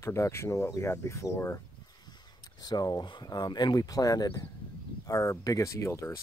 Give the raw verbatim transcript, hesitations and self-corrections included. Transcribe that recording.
Production of what we had before. So, um, and we planted our biggest yielders.